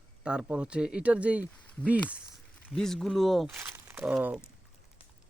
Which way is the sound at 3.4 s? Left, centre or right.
Right.